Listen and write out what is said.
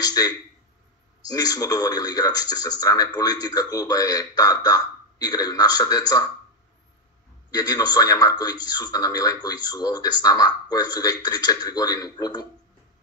Nismo dovodili igračice sa strane, politika kluba je ta da igraju naša deca. Jedino Sonja Marković i Suzana Milenković su ovde s nama, koje su već 3-4 godine u klubu.